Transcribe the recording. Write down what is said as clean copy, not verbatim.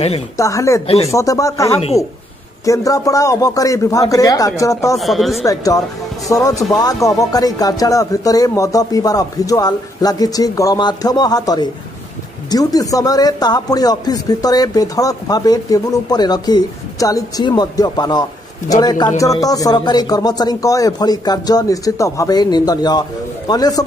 ତାହେଲେ ଦୋଷ ଦେବା କାହାକୁ? କେନ୍ଦ୍ରାପଡ଼ା ଅବକାରୀ ବିଭାଗରେ କାର୍ଯ୍ୟରତ ସବ୍ ଇନ୍ସପେକ୍ଟର ସରୋଜ ବାଗ ଅବକାରୀ କାର୍ଯ୍ୟାଳୟ ଭିତରେ ମଦ ପିଇବାର ଭିଜୁଆଲ ଲାଗିଛି ଗଣମାଧ୍ୟମ ହାତରେ। ଡ୍ୟୁଟି ସମୟରେ ତାହା ପୁଣି ଅଫିସ ଭିତରେ ବେଧଡ଼କ ଭାବେ ଟେବୁଲ ଉପରେ ରଖି ଚାଲିଛି ମଦ୍ୟପାନ। ଜଣେ କାର୍ଯ୍ୟରତ ସରକାରୀ କର୍ମଚାରୀଙ୍କ ଏଭଳି କାର୍ଯ୍ୟ ନିଶ୍ଚିତ ଭାବେ ନିନ୍ଦନୀୟ। ଅନ୍ୟ।